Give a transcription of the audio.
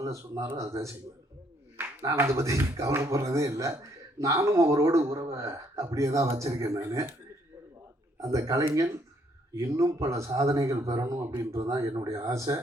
சொன்னாரோ அதுதான் செய்வார். நான் அதை பற்றி கவலைப்படுறதே இல்லை. நானும் அவரோடு உறவை அப்படியே தான் வச்சுருக்கேன். நான் அந்த கலைஞன் இன்னும் பல சாதனைகள் பெறணும் அப்படின்றது தான் என்னுடைய ஆசை.